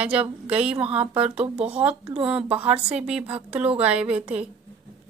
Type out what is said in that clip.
मैं जब गई वहाँ पर तो बहुत बाहर से भी भक्त लोग आए हुए थे।